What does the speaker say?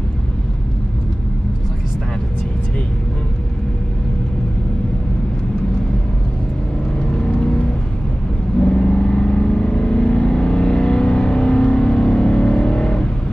It's like a standard TT.